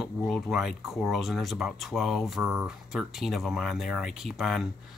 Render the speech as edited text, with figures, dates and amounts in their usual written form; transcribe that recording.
Worldwide Corals, and there's about 12 or 13 of them on there. I keep on